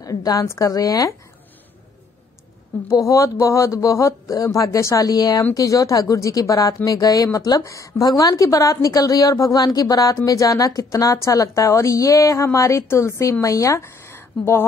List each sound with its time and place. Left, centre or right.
0.0 s speech: left
2.9 s a woman's voice: left